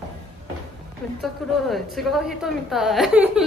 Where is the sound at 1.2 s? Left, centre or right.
Centre.